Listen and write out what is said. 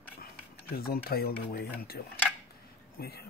Just don't tie all the way until we have.